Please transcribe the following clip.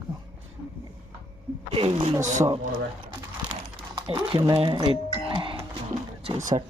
এগুলো সব এখানে।